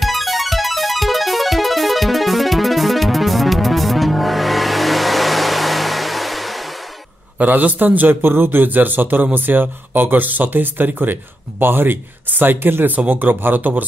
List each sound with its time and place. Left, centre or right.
0.0 s music: centre
7.3 s a man's voice: right